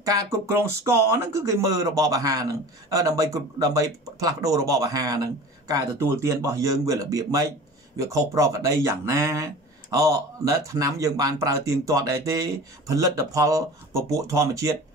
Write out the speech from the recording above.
ការគ្រប់គ្រងស្ករហ្នឹង គឺគេមើលរបបអាហារហ្នឹង ដើម្បីផ្លាស់ប្ដូររបបអាហារហ្នឹង ការទទួលទានរបស់យើងវារបៀបម៉េច វាខុសប្រក្រតីយ៉ាងណា អូនៅថ្នាំយើងបានប្រើទៀងទាត់ដែរទេ ផលិតផលពពួកធម្មជាតិ។